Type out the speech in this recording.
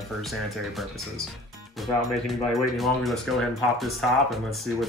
For sanitary purposes. Without making anybody wait any longer, let's go ahead and pop this top and let's see what's